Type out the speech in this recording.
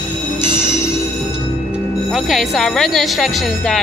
Okay, so I read the instructions that